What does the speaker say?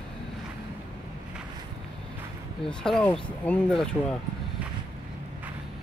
사람 없는 데가 좋아.